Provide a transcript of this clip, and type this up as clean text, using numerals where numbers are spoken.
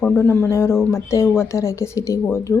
ನಮ್ಮ ಮನೆಯವರು ಮತ್ತೆ ಹೂವು ತರೋಕ್ಕೆ ಸಿಟಿಗೆ ಹೋದರು.